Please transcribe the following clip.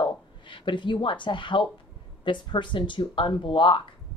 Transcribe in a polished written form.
But if you want to help this person to unblock